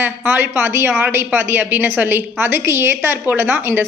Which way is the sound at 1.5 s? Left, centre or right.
Right.